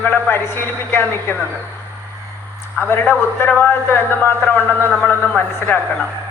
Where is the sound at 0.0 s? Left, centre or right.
Left.